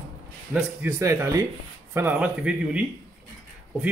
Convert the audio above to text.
ناس كتير سألت عليه، فأنا عملت فيديو ليه. وفي.